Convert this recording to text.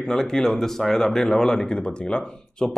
கீழே வந்து சாயாது, அப்படியே லெவலாக நிற்கிது பார்த்தீங்களா. ஸோ.